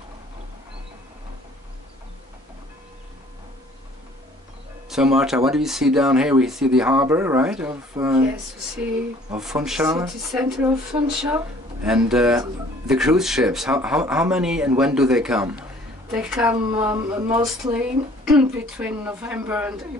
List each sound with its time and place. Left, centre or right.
4.8 s speech: centre
9.3 s speech: centre